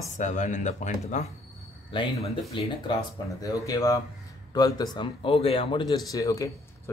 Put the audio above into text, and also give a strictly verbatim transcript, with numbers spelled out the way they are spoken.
Seven இந்த point தான் line வந்து பிளேனை கிராஸ் பண்ணுது. ஓகேவா? டுவெல்த்து சம் ஓகேயா, முடிஞ்சிருச்சு. ஓகே. ஸோ.